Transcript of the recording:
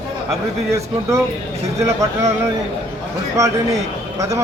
అభివృద్ధి చేసుకుంటూ సిరిసిల్ల పట్టణంలోని మున్సిపాలిటీని ప్రథమ.